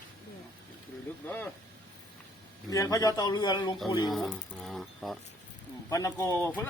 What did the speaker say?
ลึกเด้อ เหรียญพญาเต่าเรือนหลวงปู่หลิว ครับ ปันโกเพิ่น